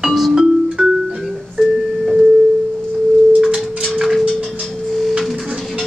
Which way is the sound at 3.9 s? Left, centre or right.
Centre.